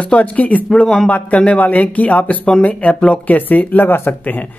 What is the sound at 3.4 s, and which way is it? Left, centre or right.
Speech, left.